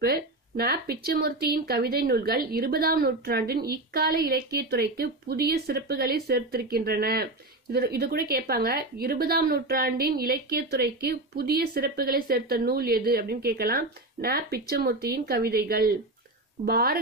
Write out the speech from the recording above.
ந. பிச்சமூர்த்தியின் கவிதை நூல்கள் 20ஆம் நூற்றாண்டின் இக்கால இலக்கியத்துறைக்கு புதிய சிறப்புகளை சேர்த்திருக்கின்றன. இது கூட கேட்பாங்க, 20ஆம் நூற்றாண்டின் இலக்கியத்துறைக்கு புதிய சிறப்புகளை சேர்த்த நூல் எது அப்படின்னு கேட்கலாம். ந. பிச்சமூர்த்தியின் கவிதைகள்.